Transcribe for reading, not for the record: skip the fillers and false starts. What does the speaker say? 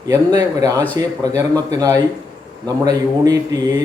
എന്ന ഒരാശയ പ്രചരണത്തിനായി നമ്മുടെ യൂണിറ്റ്.